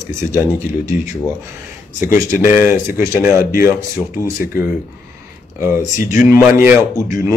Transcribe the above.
Que c'est Gianni qui le dit, tu vois. Ce que je tenais à dire surtout, c'est que si d'une manière ou d'une